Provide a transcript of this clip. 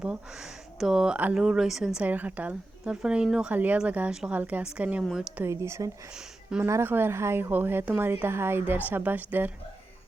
তো আলু রইছেন চাইর খাটাল। তারপরে ইনো খালিয়া জায়গা আসলো কালকে, আজকে নিয়ে ময়ূর থই দিছেন। মনারা কয়ার হাই হো হে তোমার ইতা হাই দের সাবাস দের।